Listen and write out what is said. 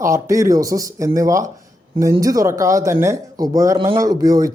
Arteriosus എന്നിവ നെഞ്ചു തുറക്കാതെ തന്നെ ഉപകരണങ്ങൾ ഉപയോഗിച്ച്.